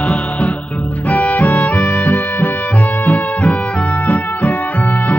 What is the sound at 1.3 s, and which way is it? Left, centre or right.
Music, left.